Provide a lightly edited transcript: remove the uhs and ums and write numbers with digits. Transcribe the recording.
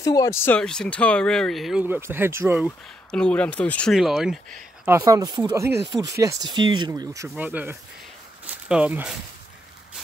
I thought I'd search this entire area here, all the way up to the hedgerow and all the way down to those tree line. And I found a Ford, I think it's a Ford Fiesta Fusion wheel trim right there.